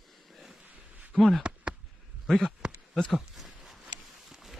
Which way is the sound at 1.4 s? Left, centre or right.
Right.